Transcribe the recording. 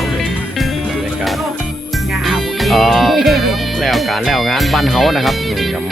บรรยากาศ แล้วก๋านแล้วงานบ้านเฮานะครับ นี่ก็